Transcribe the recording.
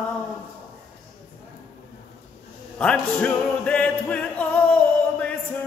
I'm sure that we'll all be.